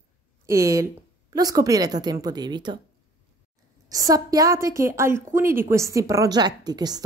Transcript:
E lo scoprirete a tempo debito. Sappiate che alcuni di questi progetti che sto